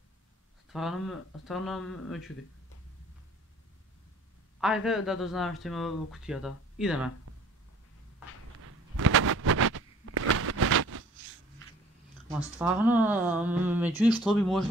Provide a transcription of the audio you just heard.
Стварно, стварно ме чуди. Ајде да дознаеме што има во кутијата. Идеме. Ма стварно ме чуди што би можело.